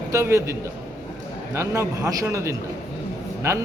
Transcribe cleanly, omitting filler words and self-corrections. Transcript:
ವಕ್ತವ್ಯದಿಂದ, ನನ್ನ ಭಾಷಣದಿಂದ, ನನ್ನ.